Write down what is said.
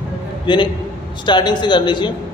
यानी स्टार्टिंग से कर लीजिए।